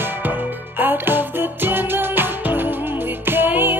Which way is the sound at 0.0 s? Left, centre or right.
Right.